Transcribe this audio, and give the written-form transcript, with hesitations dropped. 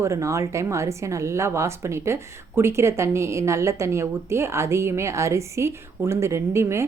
ஒரு 4 டைம் அரிசியை நல்லா வாஷ் பண்ணிவிட்டு குடிக்கிற தண்ணி நல்ல தண்ணியை ஊற்றி அதையுமே அரிசி உளுந்து ரெண்டையுமே.